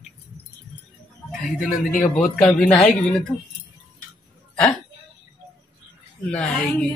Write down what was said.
कहीं तो नंदिनी का बहुत काम भी नहाएगी भी ना तू? हाँ नहाएगी।